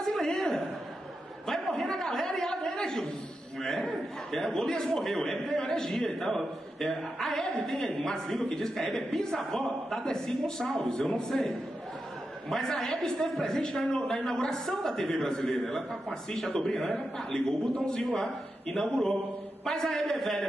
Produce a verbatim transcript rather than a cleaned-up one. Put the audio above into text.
Brasileira. Vai morrer na galera e ela ganha energia. É, é, Golias morreu, Hebe ganhou energia e tal. É, a Hebe tem umas línguas que diz que a Hebe é bisavó da Dercy Gonçalves, eu não sei. Mas a Hebe esteve presente na, na inauguração da T V brasileira. Ela tá com a Assis Chateaubriand, ela pá, ligou o botãozinho lá, inaugurou. Mas a Hebe é velha.